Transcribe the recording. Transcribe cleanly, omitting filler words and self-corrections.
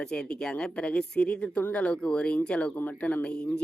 சேர்த்திக்காங்க. பிறகு சிறிது துண்டு அளவுக்கு 1 இன்ச் அளவுக்கு மட்டும் நம்ம இஞ்சி.